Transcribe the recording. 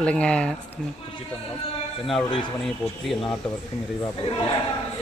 சொல்லுங்க. திருச்சிற்றம்பலம். தென்னாடுடைய சிவனையை போற்றி, எந்நாட்டவர்க்கும் இறைவா போற்றி.